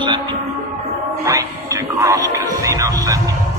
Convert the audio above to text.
Center. Wait to cross Casino Center.